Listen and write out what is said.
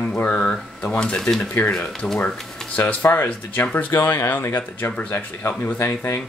Were the ones that didn't appear to work. So as far as the jumpers going, I only got the jumpers to actually help me with anything.